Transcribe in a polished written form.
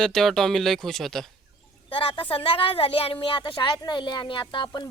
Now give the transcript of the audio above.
तेव्हा टॉमी लय खुश होता. तर आता संध्याकाळ झाली आणि मी आता शाळेत नाही आणि आता आपण.